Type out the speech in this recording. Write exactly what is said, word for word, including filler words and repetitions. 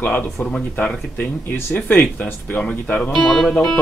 Teclado for uma guitarra que tem esse efeito, né? Se tu pegar uma guitarra normal, ele vai dar o tom.